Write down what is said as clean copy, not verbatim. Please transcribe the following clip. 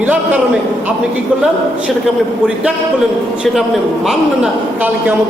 Miller কারণে আপনি কি করলেন, সেটাকে আপনি পরিত্যাগ করলেন, সেটা আপনি মানলেন না। কালকে আমার।